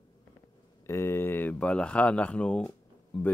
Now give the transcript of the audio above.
בהלכה אנחנו.